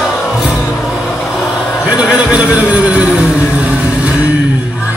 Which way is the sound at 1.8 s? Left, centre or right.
Centre.